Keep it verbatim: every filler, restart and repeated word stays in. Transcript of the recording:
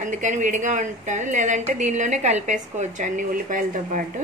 అందుకని విడిగా ఉంటాను, లేదంటే దీనిలోనే కలిపేసుకోవచ్చు అన్ని ఉల్లిపాయలతో పాటు.